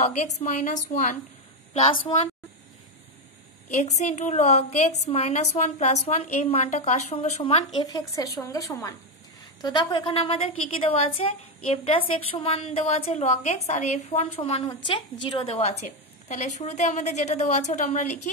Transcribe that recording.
Log x minus 1 plus 1, x into log x minus 1 plus 1, এই মানটা কার সঙ্গে সমান? এফ এক্স এর সঙ্গে সমান। তো দেখো, এখানে আমাদের কি কি দেওয়া আছে? F dash x সমান দেওয়া আছে লগ এক্স, আর এফ ওয়ান সমান হচ্ছে জিরো দেওয়া আছে। তাহলে শুরুতে আমাদের যেটা দেওয়া আছে ওটা আমরা লিখি।